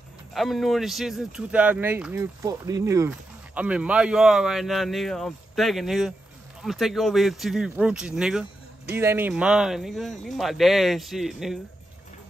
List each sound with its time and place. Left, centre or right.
0.3 s speech: centre